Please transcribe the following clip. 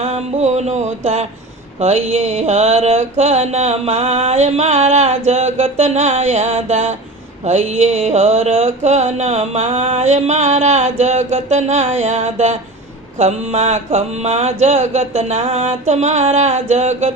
જાંબુનો થાળ. હૈયે હરખ ન માય મારા જગતના યાદા, હૈયે હરખ ન માય મારા જગતના યાદા. ખમ્મા ખમ્મા જગતનાથ મારા જગત.